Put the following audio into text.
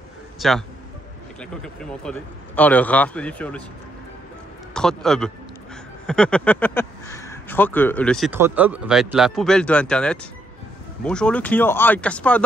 Tiens. Avec la coque imprimée en 3D. Oh le rat. Disponible sur le site. Trot Hub. Je crois que le site Trot Hub va être la poubelle de Internet. Bonjour le client. Ah, il casse pas.